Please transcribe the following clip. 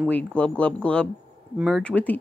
We glub, glub, glub merge with each